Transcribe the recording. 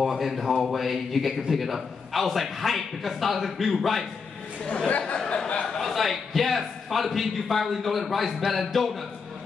In the hallway, you guys can pick it up. I was like hyped because I thought it was like real rice. I was like, yes, Father Pete, you finally know that rice is better than donuts.